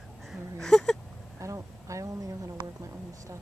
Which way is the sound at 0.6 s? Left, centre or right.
Centre.